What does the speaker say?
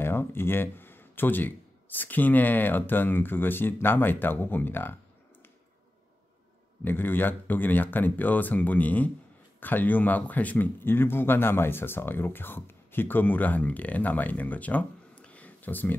이게 조직, 스킨의 어떤 그것이 남아있다고 봅니다. 네, 그리고 여기는 약간의 뼈 성분이 칼륨하고 칼슘이 일부가 남아있어서 이렇게 희거무르한 게 남아있는 거죠. 좋습니다.